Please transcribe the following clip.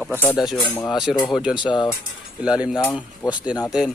Kaprasadas yung mga siroho dyan sa ilalim ng poste natin.